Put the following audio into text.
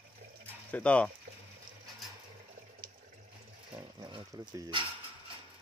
Sik to. Nek ngono piye?